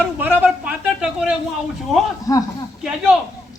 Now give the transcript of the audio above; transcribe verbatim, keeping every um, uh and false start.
બરાબર, પાંચ ટકોરે હું આવું છું હો. હા હા. કહેજો.